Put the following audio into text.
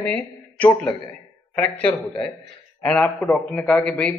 में चोट लग जाए, फ्रैक्चर हो जाए, एंड आपको डॉक्टर ने कहा कि भाई।